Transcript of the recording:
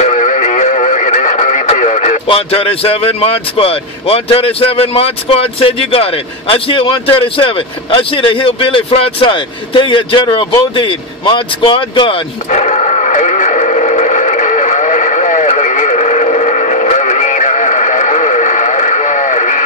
137 Mod Squad. 137 Mod Squad said you got it. I see a 137. I see the hillbilly flat side. Take it, General Bodine. Mod Squad gone.